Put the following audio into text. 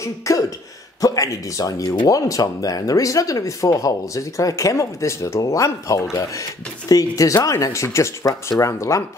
You could put any design you want on there, and the reason I've done it with four holes is because I came up with this little lamp holder. The design actually just wraps around the lamp